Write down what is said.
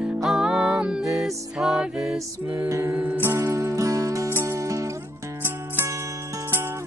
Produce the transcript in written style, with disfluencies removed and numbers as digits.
On this harvest moon.